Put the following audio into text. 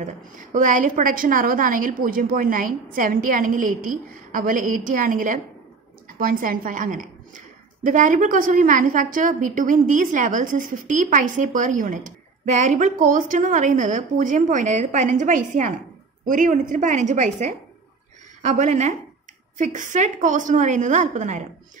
അപ്പോൾ value of production 60 ആണെങ്കിൽ 0.9, 70 ആണെങ്കിൽ 80, അതുപോലെ 80 ആണെങ്കിൽ 0.75, അങ്ങനെ. The variable cost of the manufacture between these levels is 50 paise per unit. Variable cost എന്ന് പറയുന്നത് പൂജ്യം പോയിന്റ്, അതായത് 15 പൈസയാണ്. ഒരു യൂണിറ്റിന് 15 പൈസ. അതുപോലെ തന്നെ ഫിക്സഡ് കോസ്റ്റ് എന്ന് പറയുന്നത് 40,000.